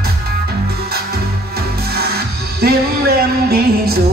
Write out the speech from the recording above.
Tiếng em đi rồi.